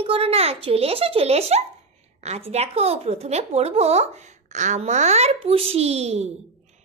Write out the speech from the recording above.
করো না, চলে এসো চলে এসো। আজ দেখো প্রথমে পড়বো আমার পুষি।